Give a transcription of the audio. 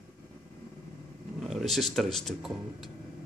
Resistor is still called.